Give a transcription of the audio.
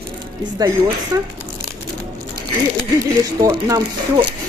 Издается. И увидели, что нам все.